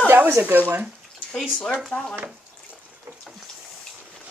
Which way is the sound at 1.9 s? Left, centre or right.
Left.